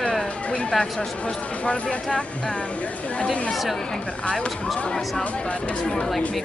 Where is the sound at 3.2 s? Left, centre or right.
Left.